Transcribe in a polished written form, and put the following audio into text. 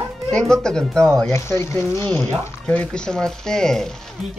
テンゴット君と焼き鳥君に協力してもらって。